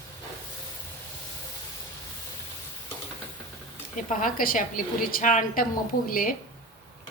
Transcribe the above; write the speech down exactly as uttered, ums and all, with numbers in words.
हे पहा कसे आपली पुरी छान टम्म फुगले.